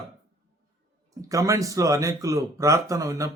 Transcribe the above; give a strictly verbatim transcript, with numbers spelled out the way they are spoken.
కమెంట్స్లో అనేకులు ప్రార్థన విన్నప.